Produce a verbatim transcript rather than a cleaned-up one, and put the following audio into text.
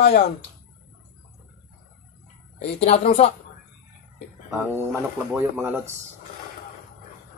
Ayan. Eh, tinatanong sa... Pang manok labuyo mga lods.